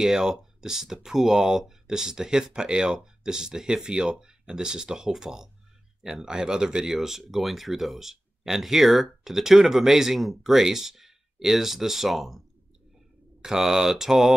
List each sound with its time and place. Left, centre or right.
0.0 s speech: centre